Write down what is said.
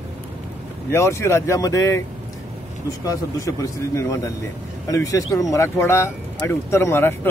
यावर्षी राज्यामध्ये दुष्काळ सदृश परिस्थिती निर्माण झालेली आहे आणि विशेष करून मराठवाडा आणि उत्तर महाराष्ट्र.